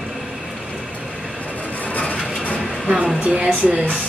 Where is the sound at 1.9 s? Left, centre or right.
Left.